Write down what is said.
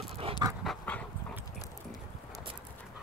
(no speech)